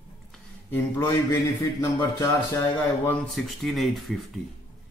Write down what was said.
Employee benefit number 4 से आएगा 116,850।